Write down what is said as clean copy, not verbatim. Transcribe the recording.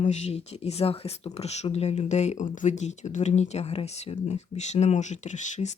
Допоможіть і захисту прошу для людей, одведіть, одверніть агресію від них. Більше не можуть рашисти.